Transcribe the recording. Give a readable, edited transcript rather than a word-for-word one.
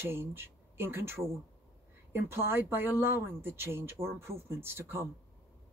Change in control, implied by allowing the change or improvements to come.